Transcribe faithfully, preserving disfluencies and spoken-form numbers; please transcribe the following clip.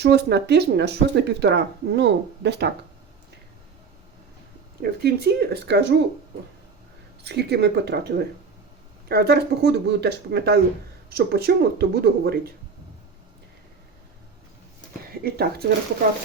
Щось на тиждень, а щось на півтора. Ну, десь так. В кінці скажу, скільки ми потратили. А зараз по ходу буду теж пам'ятаю, що по чому, то буду говорити. І так, це зараз поки.